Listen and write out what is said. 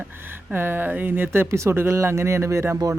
ഇന്നത്തെ എപ്പിസോഡുകളിൽ അങ്ങനെയാണ് വരാൻ പോകുന്നത്.